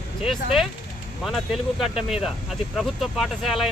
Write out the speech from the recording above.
చేస్తే మన తెలుగు గడ్డ మీద అది ప్రభుత్వ పాఠశాల.